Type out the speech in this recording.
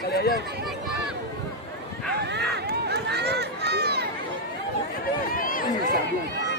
Kali aja.